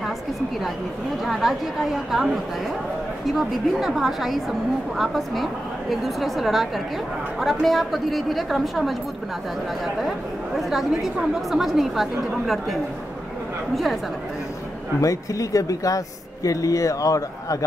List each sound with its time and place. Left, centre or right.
1.2 s a woman's voice: centre
9.9 s a woman's voice: centre
15.0 s speech: left